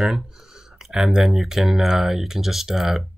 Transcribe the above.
And then you can just